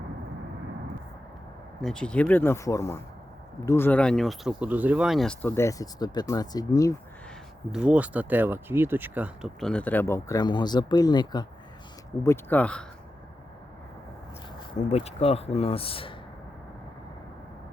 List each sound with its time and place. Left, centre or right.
1.8 s speech: centre
7.7 s speech: centre
14.7 s speech: left